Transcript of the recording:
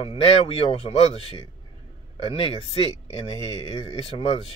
Now we on some other shit. A nigga sick in the head. It's some other shit.